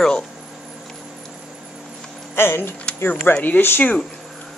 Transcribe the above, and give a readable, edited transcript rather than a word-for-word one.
And you're ready to shoot.